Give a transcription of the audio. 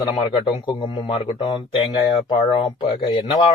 இருக்கட்டும், குங்குமமா இருக்கட்டும், தேங்காய், பழம், என்னவா.